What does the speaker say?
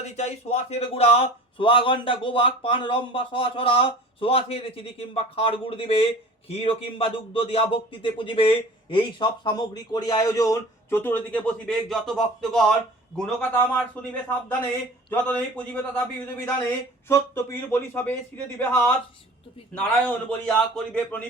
চাই সোয়াশের গুড়া, সোয়া গন্ডা গোবাক পান রম্বা সোয়া ছড়া, সোয়াশের চিনি কিংবা খাড় গুড় দিবে, ক্ষীর কিংবা দুগ্ধ দিয়া ভক্তিতে পুজিবে। এই সব সামগ্রী করি আয়োজন, চতুর্দিকে বসিবে যত ভক্তগণ। গুণকথা আমার শুনিবে সাবধানে, যতনেই পুজিবে তথা বিবিধ বিধানে। সত্যপীর বলি সবে শিরে দিবে হাত, নারায়ণ বলিয়া করিবে।